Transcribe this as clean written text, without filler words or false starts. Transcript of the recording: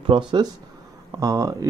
Process.